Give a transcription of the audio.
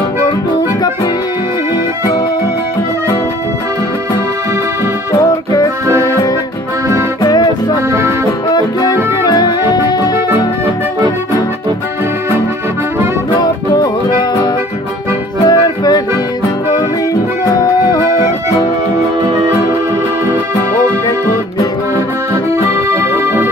Por tus caprichos, porque sé que es a mí a quien querer. No podrás ser feliz con ningún otro, porque conmigo.